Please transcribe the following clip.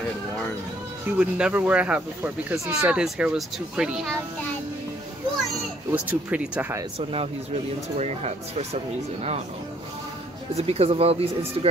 Warm, you know? He would never wear a hat before because he said his hair was too pretty. It was too pretty to hide. So now he's really into wearing hats for some reason. I don't know. Is it because of all these Instagram